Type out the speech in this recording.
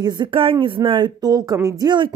Языка не знают толком и делать.